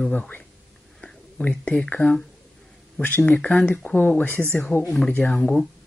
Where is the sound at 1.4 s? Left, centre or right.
Centre.